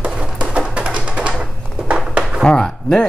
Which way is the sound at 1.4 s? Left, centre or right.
Centre.